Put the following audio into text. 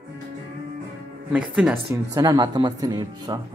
Még színe sincsen, nem láttam a színét se.